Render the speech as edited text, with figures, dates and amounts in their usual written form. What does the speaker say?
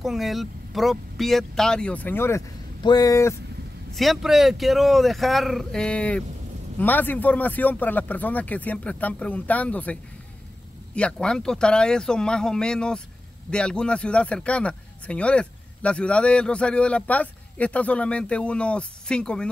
Con el propietario, señores. Pues siempre quiero dejar más información para las personas que siempre están preguntándose: ¿y a cuánto estará eso más o menos de alguna ciudad cercana? Señores, la ciudad del Rosario de la Paz está solamente unos 5 minutos.